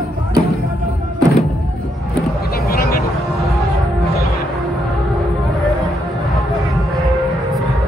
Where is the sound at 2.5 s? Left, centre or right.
Left.